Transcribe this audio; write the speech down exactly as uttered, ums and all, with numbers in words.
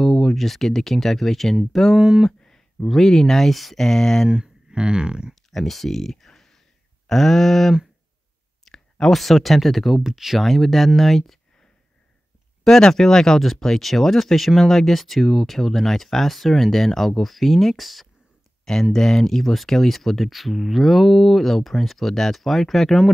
We'll just get the king to activation. Boom. Really nice. And hmm, let me see. Um, I was so tempted to go giant with that knight, but I feel like I'll just play chill. I'll just fisherman like this to kill the knight faster, and then I'll go Phoenix. And then Evo Skellies for the drill, Little Prince for that firecracker. I'm gonna